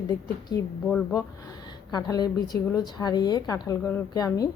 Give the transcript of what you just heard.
দেখতে কি বলবো। কাঁঠালের বিচিগুলো ছাড়িয়ে কাঁঠালগুলোকে আমি